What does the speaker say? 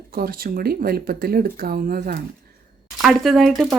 കുറച്ചും കൂടി വലുപ്പത്തിൽ എടുക്കാവുന്നതാണ്. അടുത്തതായിട്ട്.